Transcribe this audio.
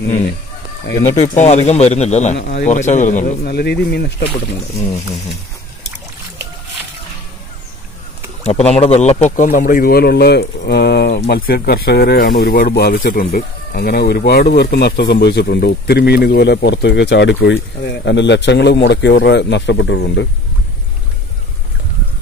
എന്നിട്ട് ഇപ്പൊ അധികം വരുന്നില്ല അല്ലേ? കുറച്ചേ വരുന്നുള്ളൂ. നല്ല രീതിയിൽ മീൻ നഷ്ടപ്പെടുന്നുണ്ട്. അപ്പൊ നമ്മുടെ വെള്ളപ്പൊക്കം നമ്മുടെ ഇതുപോലുള്ള മത്സ്യ കർഷകരെയാണ് ഒരുപാട് ബാധിച്ചിട്ടുണ്ട്. അങ്ങനെ ഒരുപാട് പേർക്ക് നഷ്ടം സംഭവിച്ചിട്ടുണ്ട്. ഒത്തിരി മീൻ ഇതുപോലെ പുറത്തൊക്കെ ചാടിപ്പോയി, അതിന്റെ ലക്ഷങ്ങൾ മുടക്കിയവരുടെ നഷ്ടപ്പെട്ടിട്ടുണ്ട്.